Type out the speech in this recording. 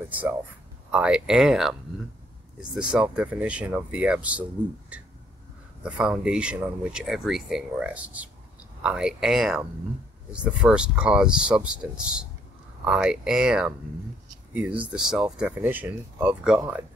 Itself. I am is the self-definition of the Absolute, the foundation on which everything rests. I am is the first cause substance. I am is the self-definition of God.